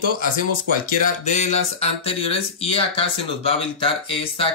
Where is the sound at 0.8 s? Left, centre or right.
Centre.